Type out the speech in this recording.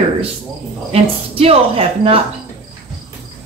Years and still have not.